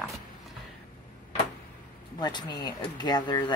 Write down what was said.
Let me gather